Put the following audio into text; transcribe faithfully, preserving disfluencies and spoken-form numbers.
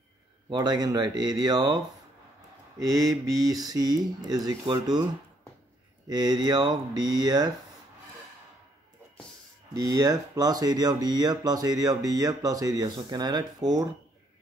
What I can write? Area of A B C is equal to area of D F, D F plus area of D F plus area of D F plus area. So can I write four?